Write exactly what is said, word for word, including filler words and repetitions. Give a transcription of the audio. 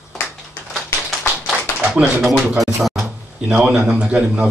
Hakuna changamoto kali sana, ninaona namna gani mnavyo.